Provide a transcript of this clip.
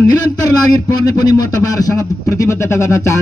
निरन्तर लागि पर्ने पनि म तपाईँहरूसँग प्रतिबद्धता गर्न चाहन्छु।